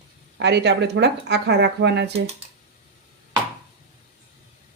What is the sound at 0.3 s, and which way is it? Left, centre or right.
Speech, right.